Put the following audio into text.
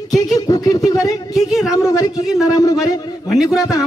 के के कुकृति गरे, के के राम्रो गरे, के के नराम्रो गरे भन्ने कुरा त।